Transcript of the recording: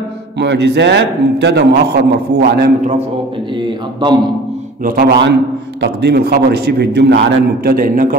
معجزات مبتدا مؤخر مرفوع علامة رفعه الضمة. وده طبعا تقديم الخبر الشبه الجملة على المبتدا النكرة.